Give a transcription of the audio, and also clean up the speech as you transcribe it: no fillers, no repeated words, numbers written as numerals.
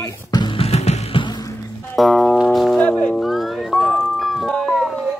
7.